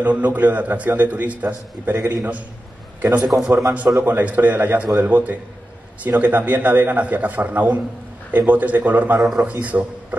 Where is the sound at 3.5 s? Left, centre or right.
Right.